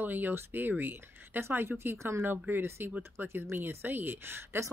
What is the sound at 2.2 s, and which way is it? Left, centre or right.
Speech, right.